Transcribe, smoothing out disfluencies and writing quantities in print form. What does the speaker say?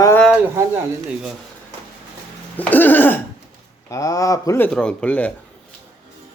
아, 이거 한장 하겠네, 이거. 아, 벌레 들어오네, 벌레.